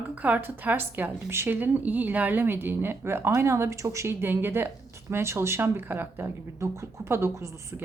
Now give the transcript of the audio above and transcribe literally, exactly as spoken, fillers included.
Kartı ters geldi. Bir şeylerin iyi ilerlemediğini ve aynı anda birçok şeyi dengede tutmaya çalışan bir karakter gibi. Doku, kupa dokuzlusu.